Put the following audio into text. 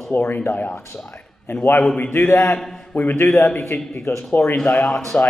Chlorine dioxide. And why would we do that? We would do that because chlorine dioxide